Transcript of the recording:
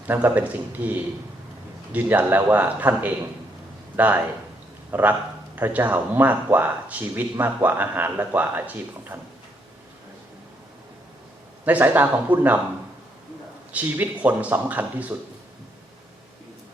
นั่นก็เป็นสิ่งที่ ยืนยันแล้วว่าท่านเอง ได้ รักพระเจ้ามากกว่าชีวิตมากกว่าอาหารและกว่าอาชีพของท่าน ในสายตาของผู้นำ ชีวิตคนสำคัญที่สุด